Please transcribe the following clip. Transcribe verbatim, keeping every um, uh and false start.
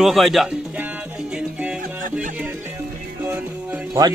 Ko da.